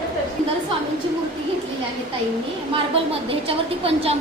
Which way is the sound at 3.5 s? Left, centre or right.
Right.